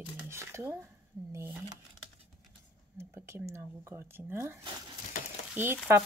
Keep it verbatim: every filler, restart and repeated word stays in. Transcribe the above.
Нещо. Не. Но пък е много готина. И това.